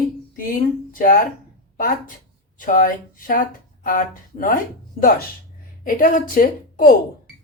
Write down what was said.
3, 4, 5, 6, 7, 8, 9, 10। এটা হচ্ছে কৌ।